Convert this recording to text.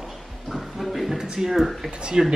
Look, babe, I can see your.